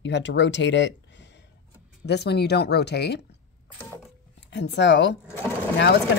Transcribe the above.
You had to rotate it. This one you don't rotate. And so now it's going to